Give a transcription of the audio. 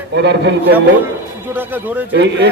পদার্পণ করলো। পুজোটাকে ধরেছে। এই।